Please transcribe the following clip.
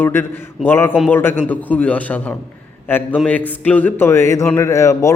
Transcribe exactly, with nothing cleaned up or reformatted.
গরুটির গলার কম্বলটা কিন্তু খুবই অসাধারণ, একদমই এক্সক্লুসিভ। তবে এই ধরনের বড়।